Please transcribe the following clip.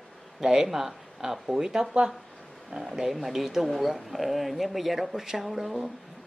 Để mà phủi tóc á, để mà đi tu đó. Nhưng bây giờ đâu có sao đâu.